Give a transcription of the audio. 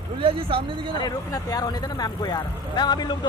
लुलिया जी सामने देखिए ना। अरे रुक ना, तैयार होने देना मैम को यार। मैम अभी लुक दो।